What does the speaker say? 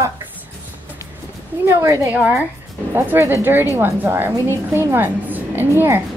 You know where they are. That's where the dirty ones are. We need clean ones in here.